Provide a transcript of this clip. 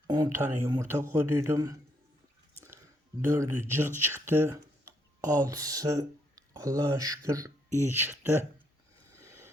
10 tane yumurta koyduydum. 4'ü cılk çıktı. 6'sı Allah'a şükür iyi çıktı.